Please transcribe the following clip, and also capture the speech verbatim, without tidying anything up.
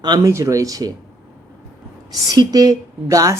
আমেজ রয়েছে। শীতে গা।